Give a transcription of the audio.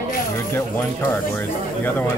You would get one card, whereas the other one.